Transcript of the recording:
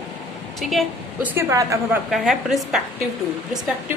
ठीक है। उसके बाद अब हम आपका है perspective tool. Perspective.